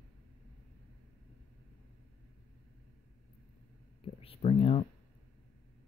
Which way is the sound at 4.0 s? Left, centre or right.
Left.